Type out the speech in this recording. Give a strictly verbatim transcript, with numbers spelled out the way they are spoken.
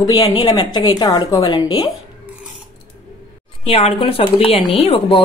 బియ్యాన్ని ఇలా మెత్తగా అయితే ఆడుకోవాలండి. ఈ ఆడుకున్న సగ్గుబియ్యాన్ని ఒక బౌల్.